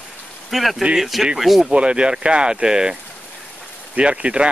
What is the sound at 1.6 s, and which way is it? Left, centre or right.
Speech, centre.